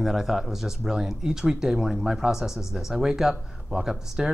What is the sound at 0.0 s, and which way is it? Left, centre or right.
Speech, centre.